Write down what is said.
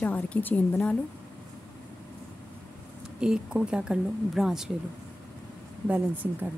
4 की चेन बना लो, एक को क्या कर लो, ब्रांच ले लो, बैलेंसिंग कर लो।